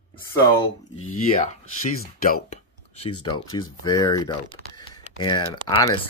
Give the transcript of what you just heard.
So yeah, she's dope. She's dope. She's very dope. And honestly,